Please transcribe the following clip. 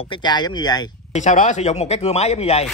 Một cái chai giống như vậy. Thì sau đó sử dụng một cái cưa máy giống như vậy.